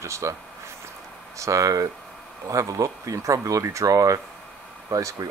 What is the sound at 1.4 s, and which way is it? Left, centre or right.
Speech, right.